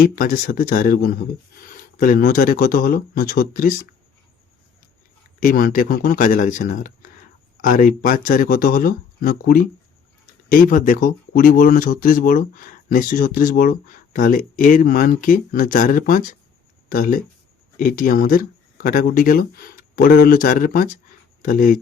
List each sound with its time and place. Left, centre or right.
0.0 s speech: left
5.4 s speech: left